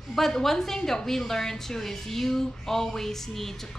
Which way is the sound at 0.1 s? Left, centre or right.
Centre.